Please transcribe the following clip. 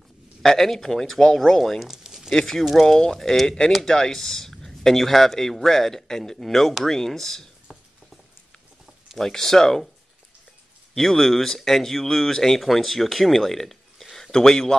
At any point while rolling, if you roll any dice and you have a red and no greens, like so, you lose, and you lose any points you accumulated. The way you